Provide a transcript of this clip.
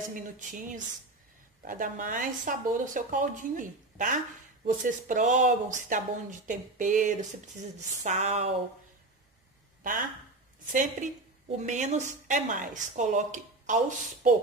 Minutinhos para dar mais sabor ao seu caldinho aí, tá? Vocês provam se tá bom de tempero, se precisa de sal, tá? Sempre o menos é mais. Coloque aos poucos.